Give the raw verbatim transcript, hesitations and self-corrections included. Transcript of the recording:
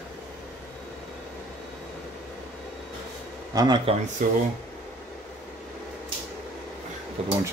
A na końcu podłączamy.